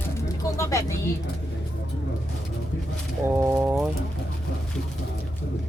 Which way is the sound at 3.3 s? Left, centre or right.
Centre.